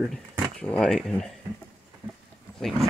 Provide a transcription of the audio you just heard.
July in Plainfield.